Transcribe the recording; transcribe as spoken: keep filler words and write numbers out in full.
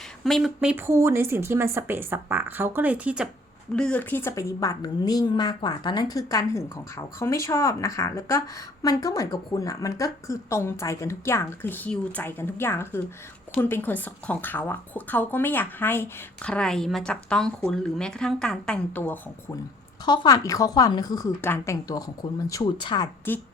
ไม่ไม่พูดในสิ่งที่มันสเปะสปะ เขาก็เลยที่จะเลือกที่จะปฏิบัติหรือนิ่งมากกว่า ตอนนั้นคือการหึงของเขาเขาไม่ชอบนะคะ แล้วก็มันก็เหมือนกับคุณอะ่ะ มันก็คือตรงใจกันทุกอย่างก็คือฮิวใจกันทุกอย่างก็คือ คุณเป็นคนของเขาอะ่ะเขาก็ไม่อยากให้ใครมาจับต้องคุณหรือแม้กระทั่งการแต่งตัวของคุณ ข้อความอีกข้อความนึงคือคือการแต่งตัวของคุณมันฉูดฉาดจิ๊ด